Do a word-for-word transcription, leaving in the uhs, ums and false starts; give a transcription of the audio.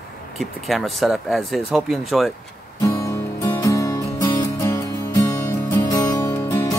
Keep the camera set up as is. Hope you enjoy it.